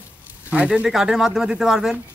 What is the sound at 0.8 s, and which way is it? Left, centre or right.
Speech, centre.